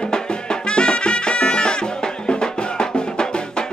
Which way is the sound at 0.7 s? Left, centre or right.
Left.